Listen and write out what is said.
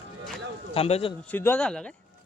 थांबायचं. सिद्धू झाला काय?